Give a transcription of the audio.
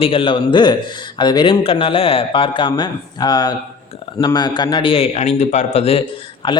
பகுதிகளில் வந்து அதை வெறும் கண்ணால் பார்க்காம நம்ம கண்ணாடியை அணிந்து பார்ப்பது. அல்ல.